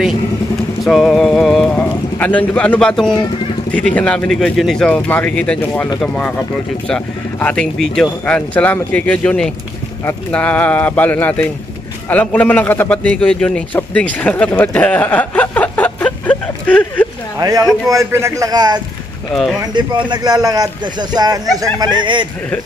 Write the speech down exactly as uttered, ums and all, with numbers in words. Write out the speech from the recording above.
So ano ano ba itong titingnan namin ni Kuya Johnny? So makikita nyo kung ano itong mga ka-Pro sa ating video. And salamat kay Kuya Johnny at naabala natin. Alam ko naman ang katapat ni Kuya Johnny. Soft drinks lang ang katapat niya. Ay, ako po ay pinaglakad. Oh. Kung hindi po ako naglalakad, kasi sa isang maliit.